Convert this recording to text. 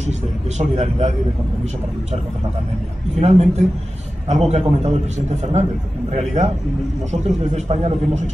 De solidaridad y de compromiso para luchar contra la pandemia. Y finalmente, algo que ha comentado el presidente Fernández. En realidad, nosotros desde España lo que hemos hecho